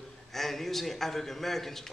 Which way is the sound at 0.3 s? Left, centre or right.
Centre.